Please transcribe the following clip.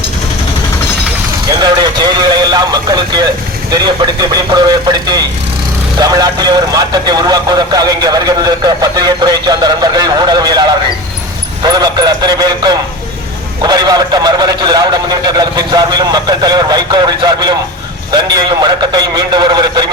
எங்களுடைய செய்திகளை எல்லாம் மக்களுக்கு தெரியப்படுத்தி, விழிப்புணர்வு ஏற்படுத்தி தமிழ்நாட்டிலே ஒரு மாற்றத்தை உருவாக்குவதற்காக இங்கே வருகின்றிருக்கிற பத்திரிகை துறையை சார்ந்த நண்பர்கள், ஊடகவியலாளர்கள், பொதுமக்கள் அத்தனை பேருக்கும் குமரி மாவட்ட மறுமலர்ச்சி திராவிட முன்னேற்ற கழகத்தின் சார்பிலும் மக்கள் தலைவர் வைகோ அவர்கள் சார்பிலும் நன்றியையும் வணக்கத்தையும் மீண்டும் ஒருமுறை.